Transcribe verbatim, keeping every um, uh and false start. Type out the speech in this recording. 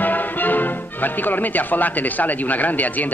Particolarmente affollate le sale di una grande azienda.